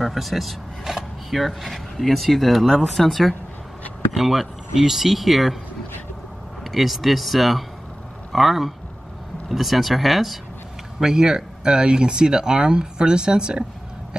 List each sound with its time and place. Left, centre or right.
0.0 s speech: centre
6.6 s speech: centre
11.0 s speech: centre